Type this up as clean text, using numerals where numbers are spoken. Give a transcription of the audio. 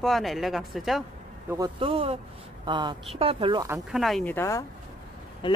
또한 엘레강스죠. 요것도 키가 별로 안 큰 아이입니다.